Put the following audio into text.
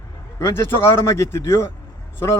Önce çok ağrıma gitti diyor. Sonra.